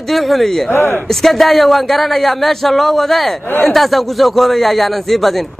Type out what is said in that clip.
Xumiye iska daaya, waan garanayaa meesha loo wada eh. Intaasaan ku soo koobaya, ayaanan sii badin.